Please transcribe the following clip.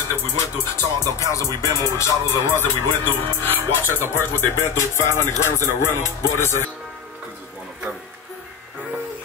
That we went through. Talking about them pounds that we been moving, jottos and runs that we went through. Watch out them perks what they been through. 500 grams in a rental. Boy, this a. Cause it's 107.